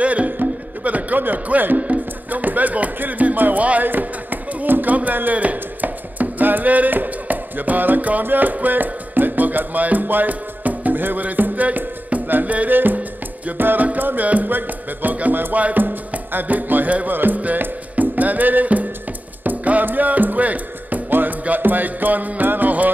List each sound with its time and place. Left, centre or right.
0.0 s music: right
1.9 s speech: right
13.5 s music: right
19.4 s speech: right